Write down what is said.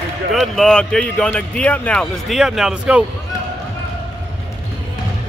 Good luck. There you go. Now D up now. Let's D up now. Let's go.